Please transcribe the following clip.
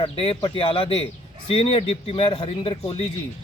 ساڈے پٹیالہ دے senior deputy mayor Harinder Kohli ji.